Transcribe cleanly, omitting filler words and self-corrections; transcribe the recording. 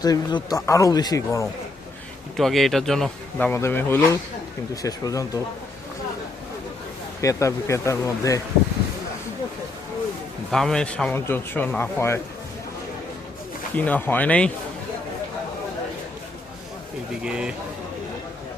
তো আরও বেশি গরম। একটু আগে এটার জন্য দামাদামি হলো, কিন্তু শেষ পর্যন্ত ক্রেতা বিক্রেতার মধ্যে দামের সামঞ্জস্য না হয় কিনা হয় নাই। এদিকে।